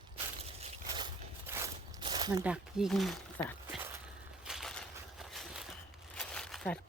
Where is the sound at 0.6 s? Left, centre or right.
Centre.